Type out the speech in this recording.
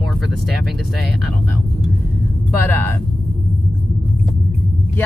More for the staffing to stay. I don't know. But, yeah.